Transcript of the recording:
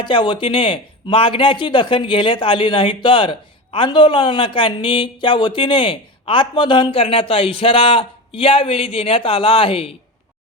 वतीने मागण्याची दखल घेण्यात आली नाही तर आंदोलकांनी च्या वतीने आत्मदहन करण्याचा इशारा यावेळी देण्यात आला आहे.